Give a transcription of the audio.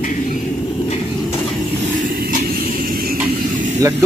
Laddu.